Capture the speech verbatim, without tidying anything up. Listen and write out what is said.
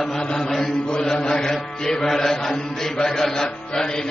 மனமங்குல மகத்தி வள அந்தி பகலத்தனி.